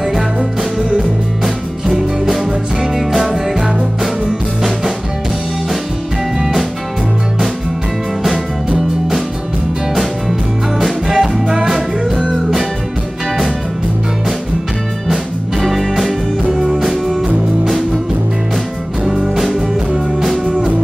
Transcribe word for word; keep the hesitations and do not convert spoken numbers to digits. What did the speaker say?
が吹く。君の街に風が吹く。I remember you.